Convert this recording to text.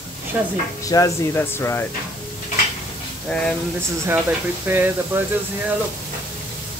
Shazi. Shazi, that's right. And this is how they prepare the burgers here. Look.